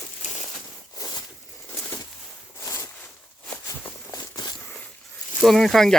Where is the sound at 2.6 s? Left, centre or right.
Left.